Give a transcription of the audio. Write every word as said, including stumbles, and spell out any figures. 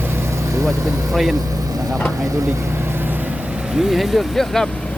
หรือว่าจะเป็นเครนนะครับไฮดรอลิก มีให้เลือกเยอะครับ